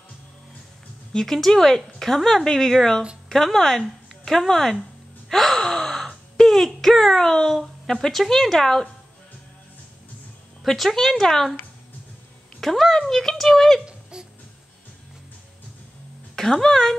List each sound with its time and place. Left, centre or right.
1.1 s speech: centre
5.3 s gasp: centre
7.8 s speech: centre
10.6 s speech: centre
12.5 s speech: centre
14.1 s music: centre
16.3 s a woman's voice: centre